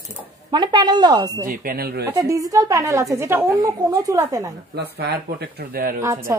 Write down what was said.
মানে প্যানেল দেওয়া আছে। জি, প্যানেল রয়েছে, একটা ডিজিটাল প্যানেল আছে যেটা অন্য কোনো চুলাতে নাই, plus fire protector দেওয়া রয়েছে। আচ্ছা।